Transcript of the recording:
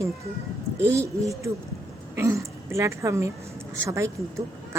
কিন্তু এই ইউটিউব প্ল্যাটফর্মে সবাই কিন্তু।